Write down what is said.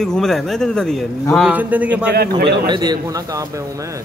घूम रहा है ना इधर उधर ही है। लोकेशन देने के बाद भी घूम रहा है। भाई देखो ना कहाँ पे हूँ मैं।